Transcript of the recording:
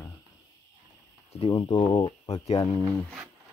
Jadi untuk bagian